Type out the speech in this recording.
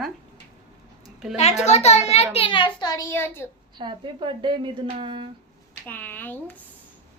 పిల్లలు తినేస్తారు ఈరోజు. Happy birthday Mithuna. Thanks.